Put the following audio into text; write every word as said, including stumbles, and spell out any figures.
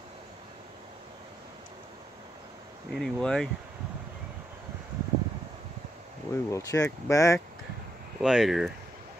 Anyway, we will check back later.